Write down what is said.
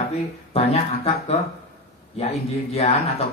Tapi banyak agak ke ya Indian atau.